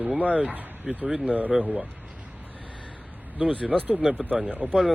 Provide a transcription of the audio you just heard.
Лунають, відповідно реагувати. Друзі, наступне питання. Опалювальний